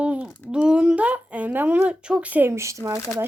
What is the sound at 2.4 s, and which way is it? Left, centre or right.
Speech, right.